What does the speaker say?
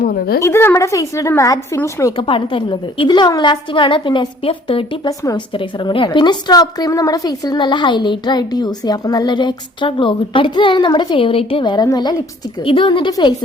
പോകുന്നത്. ഇത് നമ്മുടെ ഫേസിലൊരു മാറ്റ് ഫിനിഷ് മേക്കപ്പ് ആണ് തരുന്നത്. ഇത് ലോങ് ലാസ്റ്റിംഗ് ആണ്. പിന്നെ SPF 30+ മോയ്സ്ചറൈസറും കൂടിയാണ്. പിന്നെ സ്ട്രോബ് ക്രീം നമ്മുടെ ഫേസിൽ നല്ല ഹൈലൈറ്റർ ആയിട്ട് യൂസ് ചെയ്യാം. അപ്പൊ നല്ലൊരു എക്സ്ട്രാ ഗ്ലോ കിട്ടും. അടുത്തതാണ് നമ്മുടെ ഫേവറേറ്റ്, വേറെ ഒന്നുമല്ല, ലിപ്സ്റ്റിക്. ഇത് വന്നിട്ട് ഫേസ്